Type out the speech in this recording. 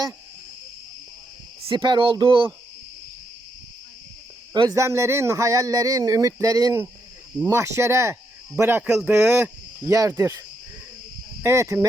Siper olduğu, özlemlerin, hayallerin, ümitlerin mahşere bırakıldığı yerdir. Evet.